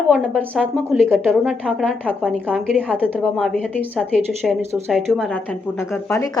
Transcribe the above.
Ward number 7માં ખુલ્લી ગટરોના ઢાંકણા ઢાંકવાની કામગીરી હાથ ધરવામાં આવી હતી. સાથે જ શહેરની સોસાયટીઓમાં રાધનપુર નગરપાલિકા.